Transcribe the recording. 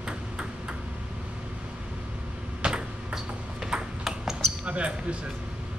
My bad, this is.